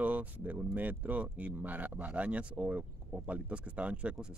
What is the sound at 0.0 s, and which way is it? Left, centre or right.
Speech, centre.